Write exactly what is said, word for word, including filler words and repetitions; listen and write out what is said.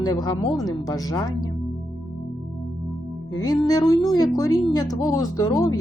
Невгамовним бажанням. Він не руйнує коріння твого здоров'я.